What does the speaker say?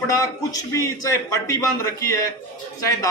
कपड़ा कुछ भी, चाहे पट्टी बांध रखी है, चाहे।